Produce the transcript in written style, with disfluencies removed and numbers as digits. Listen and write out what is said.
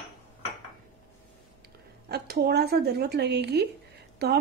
अब थोड़ा सा ज़रूरत लगेगी तो हम।